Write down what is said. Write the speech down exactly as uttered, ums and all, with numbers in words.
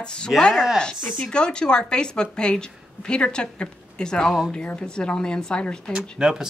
Sweater. Yes. If you go to our Facebook page, Peter took, is it, oh dear, is it on the Insiders page? No.